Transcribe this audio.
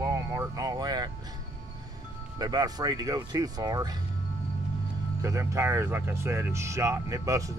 Walmart and all that. But about afraid to go too far, because them tires, like I said, is shot and it busts.